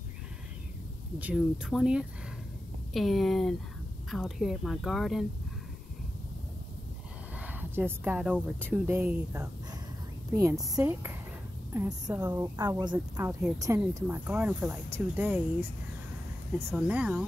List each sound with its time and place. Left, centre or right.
1.2 s speech: centre
7.3 s speech: centre
10.5 s speech: centre
16.5 s speech: centre